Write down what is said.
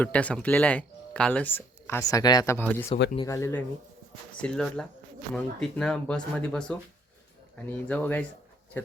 सुट्ट्या संपलेल्या आहे कालच. आज सकाळी आता भाऊजीसोबत निघालेलो आहे मी सिल्लोडला. मग तिथनं बसमध्ये बसू आणि जाऊ गाईस.